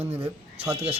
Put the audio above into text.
নেবে 6 থেকে।